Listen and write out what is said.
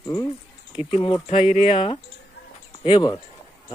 किती मोठा एरिया हे बघ.